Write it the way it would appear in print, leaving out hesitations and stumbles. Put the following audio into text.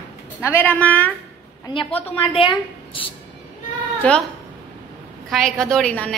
નવેરામાં અન્ય પોતું માર દે. જો ખાઈ ખદોડીને. અને.